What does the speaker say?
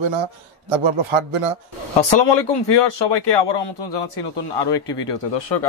না, তারপর আপনার ফাটবে না। আসসালামু আলাইকুম ভিউয়ার্স, সবাইকে আবার আমন্ত্রণ জানাচ্ছি নতুন আরো একটি ভিডিওতে। দর্শক,